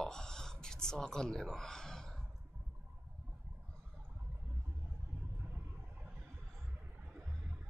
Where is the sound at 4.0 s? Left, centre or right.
Right.